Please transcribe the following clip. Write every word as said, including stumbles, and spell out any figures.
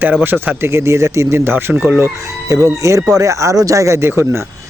তেরো বছর ছাত্রীকে দিয়ে যে তিন দিন ধর্ষণ করলো, এবং এরপরে আরও জায়গায় দেখুন না।